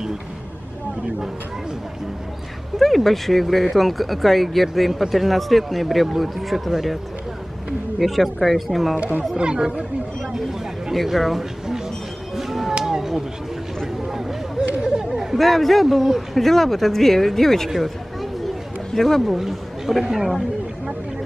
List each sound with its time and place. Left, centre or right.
2.8 s speech: centre
8.0 s speech: centre
8.9 s speech: right
9.4 s speech: right
10.9 s speech: centre
12.4 s a sound: centre
14.8 s chatter: right
15.3 s speech: centre
18.9 s speech: centre
19.3 s speech: centre